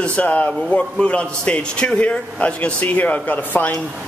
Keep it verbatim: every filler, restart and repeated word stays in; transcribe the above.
Is, uh, we're work, moving on to stage two here. As you can see here, I've got a fine